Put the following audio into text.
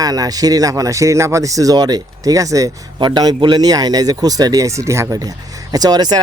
না, শিরিন আপা না, শিরিন আপা দিচ্ছে জ্বরে, ঠিক আছে? ওরটা আমি বলে নিয়ে আই নাই যে খুচরা দিয়ে আইসি টিহা কয়টা। আচ্ছা, ওরে।